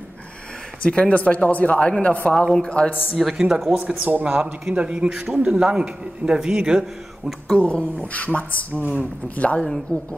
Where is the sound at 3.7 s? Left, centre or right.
Right.